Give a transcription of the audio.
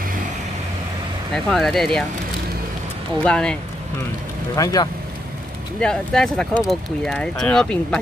来看内底料，有肉呢。嗯，袂歹食。了，这10块无贵啦，葱油饼。